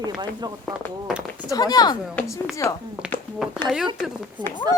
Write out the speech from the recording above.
되게 많이 들어갔다고. 진짜 천연! 맛있었어요. 심지어. 뭐 다이어트도 좋고.